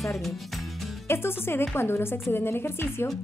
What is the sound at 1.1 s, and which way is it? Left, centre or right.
A woman's voice, left.